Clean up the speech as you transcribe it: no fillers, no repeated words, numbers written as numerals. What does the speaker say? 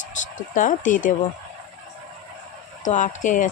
দিয়ে দেব। তো আটকে গেছে।